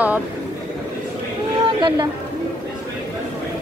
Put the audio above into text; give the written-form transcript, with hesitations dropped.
Ah, ang ganda.